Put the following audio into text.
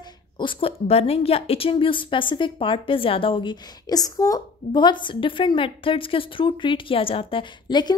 उसको बर्निंग या इचिंग भी उस स्पेसिफिक पार्ट पे ज़्यादा होगी। इसको बहुत डिफरेंट मेथड्स के थ्रू ट्रीट किया जाता है, लेकिन।